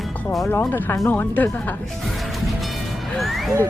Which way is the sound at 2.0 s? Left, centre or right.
Centre.